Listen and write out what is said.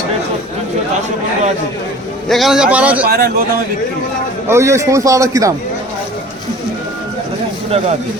300, 400 পর্যন্ত আছে। এখানে যা পাড়া আছে, পায়রা লো দামে বিক্রি। ওই যে সবুজ পাড়াটা কি দাম? 300 টাকা আছে।